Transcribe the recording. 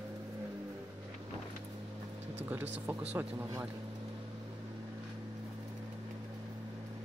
Tai tu gali sufokusuoti normaliai.